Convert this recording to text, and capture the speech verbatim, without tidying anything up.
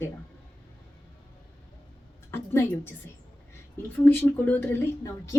ಅದನ್ನ ಯೋಚಿಸಿ. ಇನ್ಫಾರ್ಮೇಷನ್ ಕೊಡೋದ್ರಲ್ಲಿ ನಾವು.